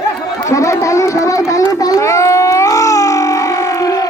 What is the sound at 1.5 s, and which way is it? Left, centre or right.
Baby cry, left.